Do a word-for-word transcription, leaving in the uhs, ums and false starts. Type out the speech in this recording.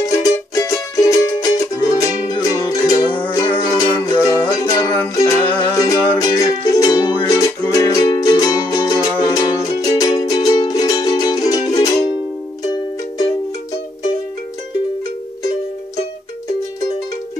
Ku rindukan getaran energi kuil-kuil tua.